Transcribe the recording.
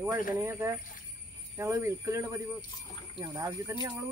വഴുതനയൊക്കെ ഞങ്ങൾ വിൽക്കലാണ് പതിവ്. ഞങ്ങളുടെ ആവശ്യത്തിന് ഞങ്ങൾ.